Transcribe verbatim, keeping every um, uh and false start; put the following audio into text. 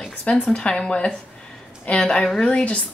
Like spend some time with. And I really just